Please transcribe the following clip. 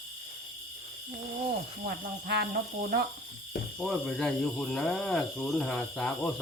โอ้ งวดลองพานเนาะปู่เนาะ โอ้ย ไปได้อยู่พุ้นนะ 053 โอ้